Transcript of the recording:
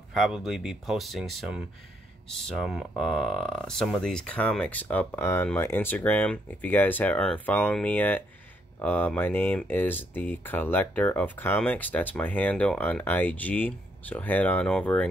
Probably be posting some of these comics up on my Instagram. If you guys aren't following me yet, my name is The Collector of Comics. That's my handle on IG. So head on over and